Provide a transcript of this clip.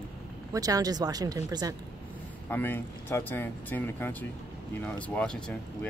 What challenges Washington present? I mean, top 10 team in the country. You know, it's Washington. We